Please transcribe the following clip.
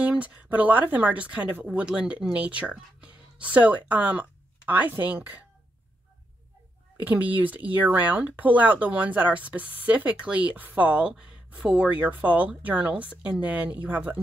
But a lot of them are just kind of woodland nature. So I think it can be used year round. Pull out the ones that are specifically fall for your fall journals, and then you have